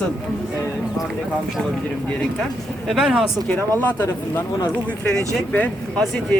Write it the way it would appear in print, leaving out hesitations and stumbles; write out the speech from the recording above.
Hamile kalmış olabilirim diyerekten. Ve velhasıl kelam Allah tarafından ona ruh üflenecek ve Hazreti